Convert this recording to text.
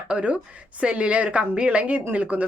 ഒരു സെല്ലിലെ ഒരു കമ്പി ഇളകി നിൽക്കുന്നത്.